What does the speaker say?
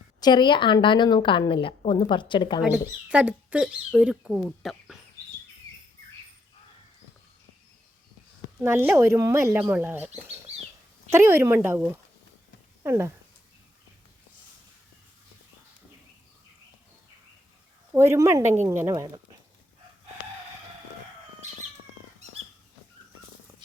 ചെറിയ ആണ്ടാനൊന്നും കാണുന്നില്ല, ഒന്ന് പറിച്ചെടുക്കാൻ വേണ്ടി. അടുത്തടുത്ത് ഒരു കൂട്ടം. നല്ല ഒരുമല്ല മുളക്. ഇത്രയും ഒരുമ ഉണ്ടാവുമോ? കണ്ടോ, ഒരുമ ഉണ്ടെങ്കിൽ ഇങ്ങനെ വേണം.